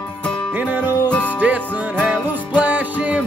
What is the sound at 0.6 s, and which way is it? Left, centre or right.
Music, right.